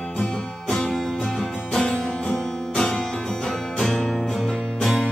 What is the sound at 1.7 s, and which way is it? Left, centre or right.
Music, centre.